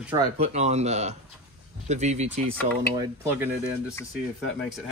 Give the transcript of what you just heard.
Try putting on the VVT solenoid, plugging it in just to see if that makes it